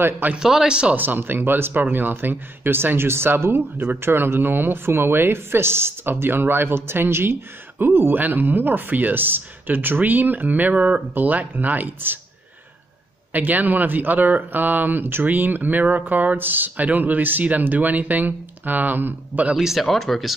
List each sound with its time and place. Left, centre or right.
0.4 s speech: centre
0.9 s speech: right
13.3 s speech: right
19.5 s speech: centre